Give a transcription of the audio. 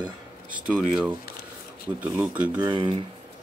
Studio with the Luca Green.